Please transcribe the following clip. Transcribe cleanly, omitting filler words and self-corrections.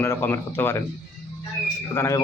আপনারা কমেন্ট করতে পারেন। সুতরাং আমি।